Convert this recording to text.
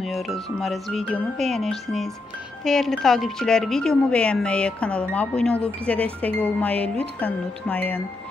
Sunuyoruz. Umarız videomu beğenirsiniz. Değerli takipçiler, videomu beğenmeyi, kanalıma abone olup bize destek olmayı lütfen unutmayın.